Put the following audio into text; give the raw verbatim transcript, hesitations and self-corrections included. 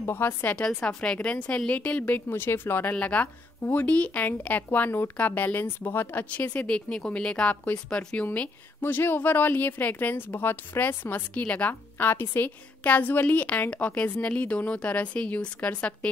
बहुत सेटल सा फ्रेग्रेंस है, लिटिल बिट मुझे फ्लोरल लगा। Woody and aqua note का बैलेंस बहुत अच्छे से देखने को मिलेगा आपको इस परफ्यूम में। मुझे ओवरऑल ये फ्रेग्रेंस बहुत फ्रेश मस्की लगा। आप इसे casually and occasionally दोनों तरह से यूज़ कर सकते।